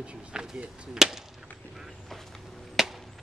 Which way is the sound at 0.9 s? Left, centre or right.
Centre.